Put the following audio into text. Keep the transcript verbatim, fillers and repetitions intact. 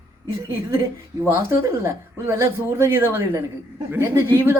ഇത് ഇത് ഈ വാസ്തവത്തിലല്ല, ഒരു വല്ല സുഹൃത്തം ചെയ്താൽ മതിയില്ല എനിക്ക് എന്റെ ജീവിതം.